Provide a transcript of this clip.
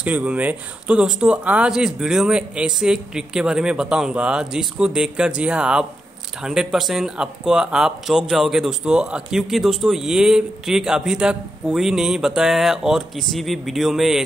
के रूप में। तो दोस्तों आज इस वीडियो में ऐसे एक ट्रिक के बारे में बताऊंगा जिसको देखकर जी हाँ आप 100% आपको आप चौंक जाओगे दोस्तों, क्योंकि दोस्तों ये ट्रिक अभी तक कोई नहीं बताया है और किसी भी वीडियो में।